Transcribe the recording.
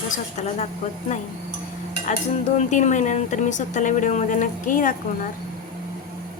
स्वतःला दाखवत नाही. अजून 2-3 महिन्यानंतर मी स्वतःला व्हिडिओमध्ये नक्की दाखवणार.